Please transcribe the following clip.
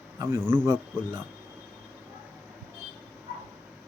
আমি অনুভব করলাম।